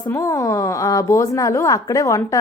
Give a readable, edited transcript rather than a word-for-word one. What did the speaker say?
భోజనాలు అక్కడే వంట.